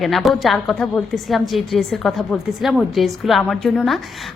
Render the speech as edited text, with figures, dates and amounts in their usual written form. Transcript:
না। যার কথা বলতেছিলাম, যে ড্রেসের কথা বলতেছিলাম, ওই ড্রেসগুলো আমার জন্য না।